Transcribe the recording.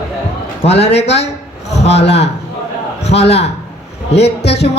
কলারে কয় খলা, খলা। লিখতে সময়।